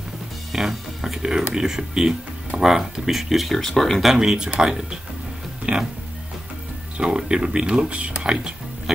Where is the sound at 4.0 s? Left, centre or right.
Centre.